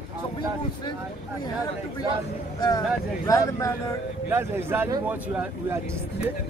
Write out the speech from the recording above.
So we Muslims, we have to be well mannered. That's exactly what we are.